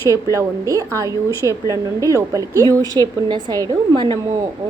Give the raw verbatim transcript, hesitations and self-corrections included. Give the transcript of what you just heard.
షేప్లో ఉంది. ఆ యూ షేప్లో నుండి లోపలికి యూ షేప్ ఉన్న సైడు మనము.